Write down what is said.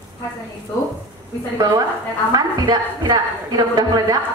Hasilnya itu bisa dibawa dan aman, tidak mudah meledak.